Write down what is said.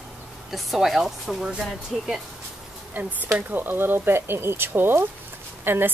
the soil. So we're going to take it and sprinkle a little bit in each hole. And this